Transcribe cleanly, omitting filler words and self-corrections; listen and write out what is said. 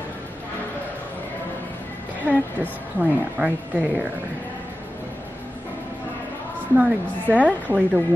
Cactus plant right there. It's not exactly the